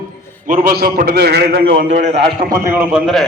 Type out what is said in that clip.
ಗುರುಬಸವ ಪಟ್ಟದೇವರು ಹೇಳಿದಂಗೆ ಒಂದು ವೇಳೆ ರಾಷ್ಟ್ರಪತಿಗಳು ಬಂದ್ರೆ.